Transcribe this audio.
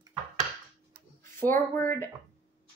Forward.